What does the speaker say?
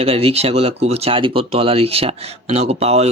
রিক্সাগুলো খুব চারিপথ তলা রিক্সা, মানে ওকে পাওয়া।